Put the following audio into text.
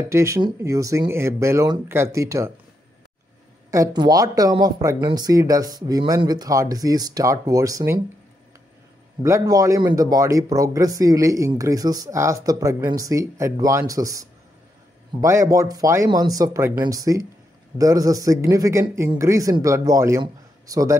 Dilatation using a balloon catheter. At what term of pregnancy does women with heart disease start worsening? Blood volume in the body progressively increases as the pregnancy advances. By about 5 months of pregnancy, there is a significant increase in blood volume so that